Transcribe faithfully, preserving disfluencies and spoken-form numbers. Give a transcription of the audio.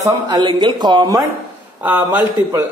അല്ലെങ്കിൽ common multiple.